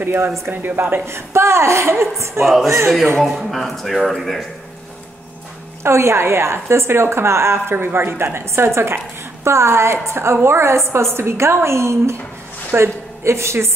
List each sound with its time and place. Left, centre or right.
0.0 s speech: right
1.0 s a woman's voice: right
3.3 s speech: centre
5.9 s a woman's voice: right